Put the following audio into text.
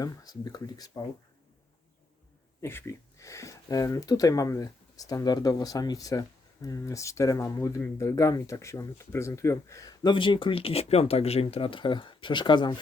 Sobie królik spał. Niech śpi. Tutaj mamy standardowo samicę z czterema młodymi belgami, tak się one tu prezentują. No w dzień króliki śpią, także im teraz trochę przeszkadzam.